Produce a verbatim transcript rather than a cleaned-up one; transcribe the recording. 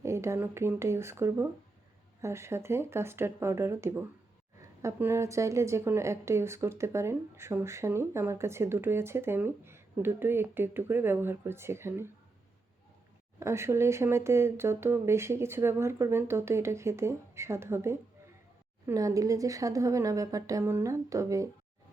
এই ডানো ক্রিমটা ইউজ করব, আর সাথে কাস্টার্ড পাউডারও দিব। আপনারা চাইলে যে কোনো একটা ইউজ করতে পারেন, সমস্যা নেই। আমার কাছে দুটোই আছে, তাই আমি দুটোই একটু একটু করে ব্যবহার করছি এখানে। আসলে সেমাইতে যত বেশি কিছু ব্যবহার করবেন তত এটা খেতে স্বাদ হবে। না দিলে যে স্বাদ হবে না ব্যাপারটা এমন না, তবে।